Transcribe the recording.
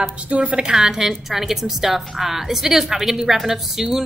Just doing it for the content, trying to get some stuff. This video is probably gonna be wrapping up soon.